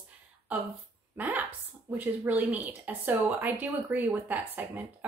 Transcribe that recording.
of maps, which is really neat. So I do agree with that segment.